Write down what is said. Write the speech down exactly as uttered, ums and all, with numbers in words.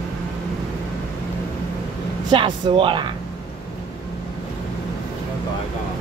吓死我啦！要搞来干嘛？